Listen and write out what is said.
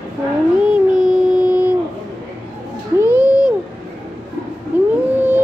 Miming! Ming! Miming!